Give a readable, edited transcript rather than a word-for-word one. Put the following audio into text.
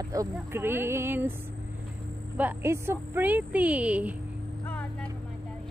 Of greens. But it's so pretty. Oh, never mind, Daddy.